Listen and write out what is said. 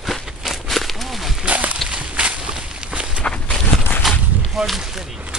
Oh my god. Party City.